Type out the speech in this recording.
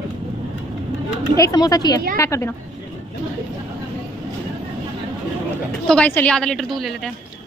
एक समोसा चाहिए, पैक कर देना। तो गाइस चलिए आधा लीटर दूध ले लेते हैं।